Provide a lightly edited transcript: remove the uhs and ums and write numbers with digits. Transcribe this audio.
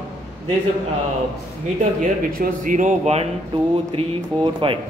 There's a meter here which shows 0, 1, 2, 3, 4, 5.